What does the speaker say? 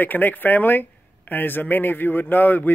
Connect family, as many of you would know, we